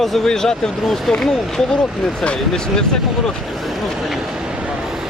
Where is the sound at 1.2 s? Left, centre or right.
Left.